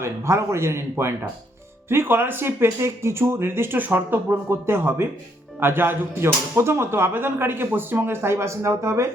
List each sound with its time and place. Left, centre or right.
0.0 s speech: right